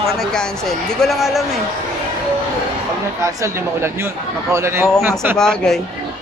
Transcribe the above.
Pag nag-cancel. Di ko lang alam eh. Pag nag-cancel, di maulan yun. Mapaulan yun. Oo nga, sa bagay.